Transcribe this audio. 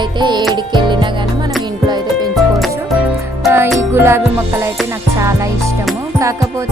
అయితే ఏడికి వెళ్ళినా కానీ మనం ఇంట్లో అయితే పెంచుకోవచ్చు. ఈ గులాబీ మొక్కలు అయితే నాకు చాలా ఇష్టము. కాకపోతే.